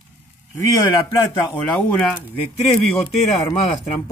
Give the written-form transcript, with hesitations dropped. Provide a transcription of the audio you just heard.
Río de la Plata o laguna de tres bigoteras armadas tramposas.